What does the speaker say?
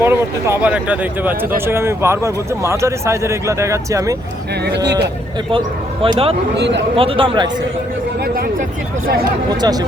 পরবর্তীতে আবার একটা দেখতে পাচ্ছি। দর্শক, আমি বারবার বলছি মাঝারি সাইজের এগুলা দেখাচ্ছি আমি। কয় দাঁত? কত দাম রাখছে? 85।